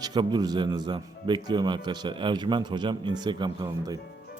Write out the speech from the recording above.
Çıkabilir üzerinizden. Bekliyorum arkadaşlar. Ercüment Hocam Instagram kanalındayım.